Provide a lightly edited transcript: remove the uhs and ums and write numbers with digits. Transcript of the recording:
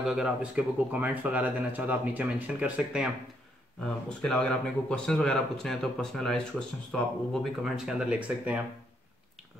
अगर आप इसके ऊपर कोई कमेंट्स वगैरह देना चाहो तो आप नीचे मेंशन कर सकते हैं। उसके अलावा अगर आपने कोई क्वेश्चंस वगैरह पूछने हैं तो पर्सनलाइज्ड क्वेश्चंस, तो आप वो भी कमेंट्स के अंदर लिख सकते हैं।